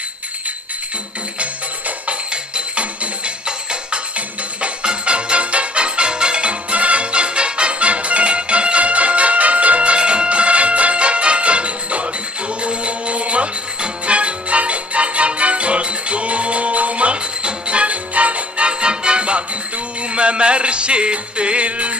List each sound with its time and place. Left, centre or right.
1.4 s music: right